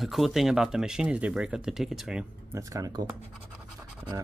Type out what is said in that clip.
The cool thing about the machine is they break up the tickets for you. That's kind of cool.